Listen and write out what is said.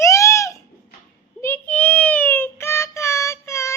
দেখি কাকা।